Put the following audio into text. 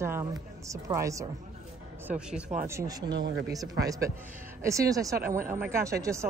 surprise her. So if she's watching, she'll no longer be surprised. But as soon as I saw it, I went, oh my gosh, I just saw